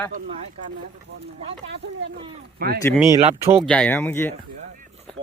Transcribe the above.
ต้นไม้กันนะทุกคนนะ จิมมี่รับโชคใหญ่นะเมื่อกี้